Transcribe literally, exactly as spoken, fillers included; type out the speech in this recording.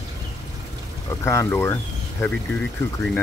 A Condor heavy duty kukri knife.